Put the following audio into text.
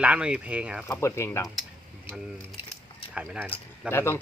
ร้านมันมีเพลงอะครับ เขาเปิดเพลงดัง มันถ่ายไม่ได้นะ แล้วต้อง